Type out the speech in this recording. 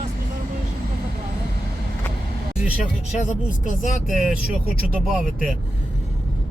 Зараз моя жінка забрала. Ще забув сказати, що хочу додати.